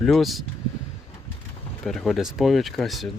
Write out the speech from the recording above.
Переходить з повічка сюди.